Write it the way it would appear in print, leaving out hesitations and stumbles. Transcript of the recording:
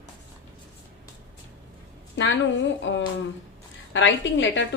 ನಾನು writing letter to.